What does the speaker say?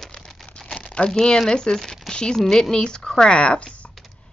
Again, this is She's Nittany's Crafts.